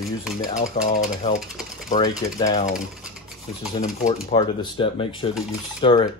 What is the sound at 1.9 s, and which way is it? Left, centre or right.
Speech, centre.